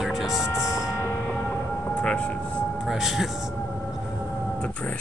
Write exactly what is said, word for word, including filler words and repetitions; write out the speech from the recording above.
They're just Precious. precious. The precious.